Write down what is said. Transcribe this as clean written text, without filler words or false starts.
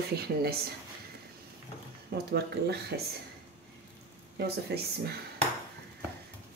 فيه الناس وتبارك الله خاص يوصف اسمه.